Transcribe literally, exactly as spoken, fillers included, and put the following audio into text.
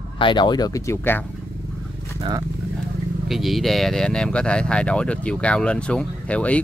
Thay đổi được cái chiều cao. Đó. Cái dĩ đè thì anh em có thể thay đổi được chiều cao lên xuống theo ý.